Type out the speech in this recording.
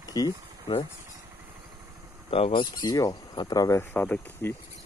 Aqui, né? Tava aqui, ó, atravessado aqui.